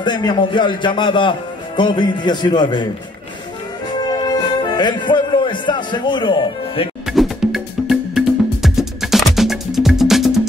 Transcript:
Pandemia mundial llamada COVID-19. El pueblo está seguro de